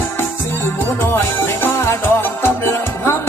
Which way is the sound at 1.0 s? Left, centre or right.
Left.